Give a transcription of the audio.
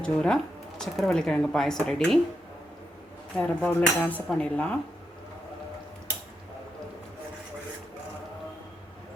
ஜோராக சக்கரவள்ளி கிழங்கு பாயசம் ரெடி. வேறு பவுலில் ட்ரான்ஸ்ஃபர் பண்ணிடலாம்.